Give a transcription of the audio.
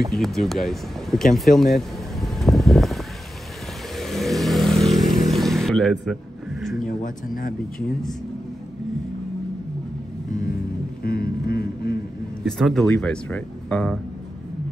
You do, guys. We can film it. Является. Junya Watanabe jeans. It's not the Levi's, right?